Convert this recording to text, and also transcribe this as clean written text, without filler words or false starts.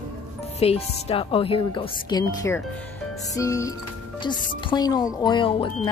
Face stuff. Oh, here we go. Skincare. See, just plain old oil with